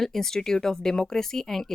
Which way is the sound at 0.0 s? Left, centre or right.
Centre.